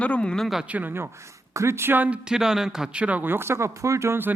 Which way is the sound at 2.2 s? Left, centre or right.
Centre.